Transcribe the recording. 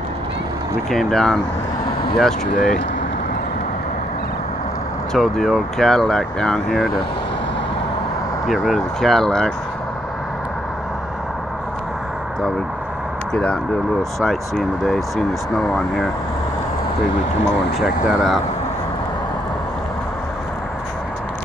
We came down yesterday, towed the old Cadillac down here to get rid of the Cadillac. Thought we'd get out and do a little sightseeing today, seeing the snow on here. Figured we'd come over and check that out.